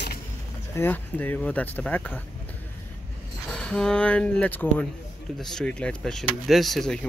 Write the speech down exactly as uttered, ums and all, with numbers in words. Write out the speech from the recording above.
So yeah, there you go, that's the back. And let's go on to the Street Glide Special. This is a